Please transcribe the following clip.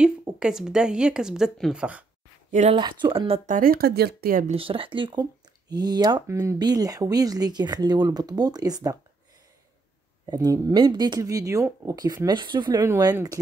وكتبدا هي كتبدا تنفخ. الا لاحظتوا ان الطريقة ديال الطياب اللي شرحت لكم هي من بين الحوايج اللي كيخليو البطبوط يصدق. يعني من بديت الفيديو وكيف ما شفتوا في العنوان قلت.